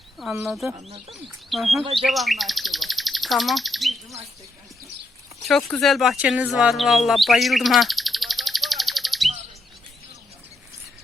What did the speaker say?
Anladım. Anladın mı? Hı hı. Ama devamlı açıyor bak. Tamam. Bir gün açacak. Çok güzel bahçeniz var valla, bayıldım ha.